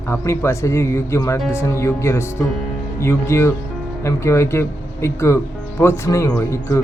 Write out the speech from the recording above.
આપણી પાસે જે યોગ્ય માર્ગદર્શન, યોગ્ય રસ્તો, યોગ્ય એમ કહેવાય કે એક પથ નહીં હોય, એક.